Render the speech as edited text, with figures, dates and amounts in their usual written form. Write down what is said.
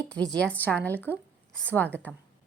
విజయాస్ ఛానల్కు స్వాగతం.